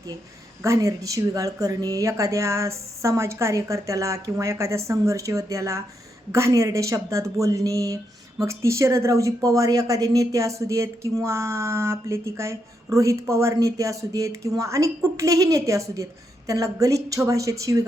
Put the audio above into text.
घाणेरडी शिवीगाळ करणे, एखाद्या समाज कार्यकर्त्याला किंवा एखाद्या संघर्ष योद्ध्याला घाणेरड्या शब्दात बोलणे, मग ती शरदरावजी पवार एखादे नेते असू देत किंवा आपले ती काय रोहित पवार नेते असू देत किंवा आणि कुठलेही नेते असू देत, त्यांना गलिच्छ भाषेत शिवीगाळ.